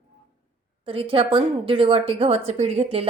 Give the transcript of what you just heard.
तर इथे आपण 1.5 वाटी गव्हाचं पीठ घेतलेलं.